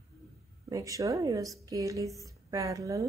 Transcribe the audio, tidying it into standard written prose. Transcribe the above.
Make sure your scale is parallel.